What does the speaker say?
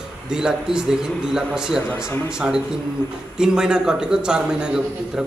2,30,000देखि 2,80,000सम्म 3.5 महिना कटेको 4 महिनाको भित्र।